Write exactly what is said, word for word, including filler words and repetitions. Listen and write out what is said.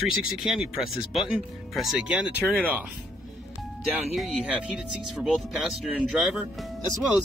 three sixty cam, you press this button, press it again to turn it off. Down here you have heated seats for both the passenger and driver, as well as